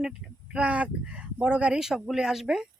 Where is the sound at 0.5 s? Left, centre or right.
Right.